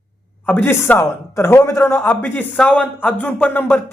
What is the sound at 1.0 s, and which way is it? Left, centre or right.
A man's voice, left.